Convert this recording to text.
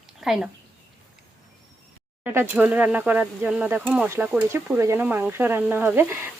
খাই না। এটা ঝোল রান্না করার জন্য দেখো মশলা করেছি, পুরো যেন মাংস রান্না হবে।